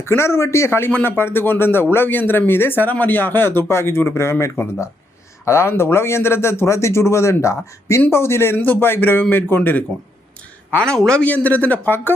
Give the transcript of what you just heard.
கிணறு வெட்டிய களிமண்ணை பறித்து கொண்டிருந்த உளவு இயந்திரம் மீதே சரமரியாக துப்பாக்கிச் சூடு பிரயோகம் மேற்கொண்டிருந்தார். அதாவது இந்த உளவு இயந்திரத்தை துரத்தி சுடுவதுண்டா பின்பகுதியிலிருந்து துப்பாக்கி பிரயோகம் மேற்கொண்டிருக்கும். ஆனால் உளவு இயந்திரத்தின் பக்க